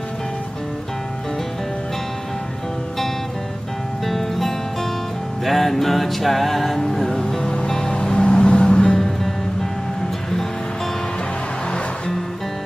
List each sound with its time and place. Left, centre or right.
4.0 s music: centre; by 8.9 s left
8.9 s music: centre